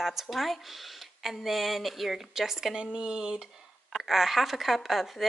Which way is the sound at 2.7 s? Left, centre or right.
Right.